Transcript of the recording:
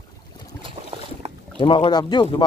Yung mga Kuya Abjo.